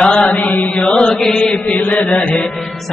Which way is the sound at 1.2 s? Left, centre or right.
Centre.